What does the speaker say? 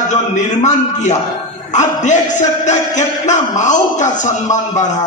जो निर्माण किया, आप देख सकते हैं कितना माओ का सम्मान बढ़ा।